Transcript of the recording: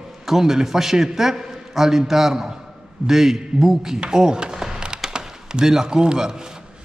Con delle fascette all'interno dei buchi o della cover.